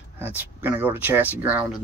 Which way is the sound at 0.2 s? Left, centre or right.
Centre.